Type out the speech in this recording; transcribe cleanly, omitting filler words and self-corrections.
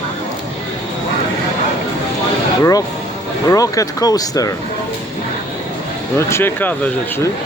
Rocket Coaster. No ciekawe rzeczy.